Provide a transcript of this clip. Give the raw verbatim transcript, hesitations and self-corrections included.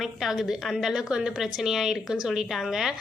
Connect ஆகுது. அந்த அளவுக்கு வந்து பிரச்சனையாக இருக்குன்னு சொல்லிட்டாங்க.